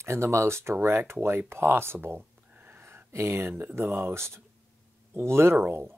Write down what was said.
in the most direct way possible, in the most literal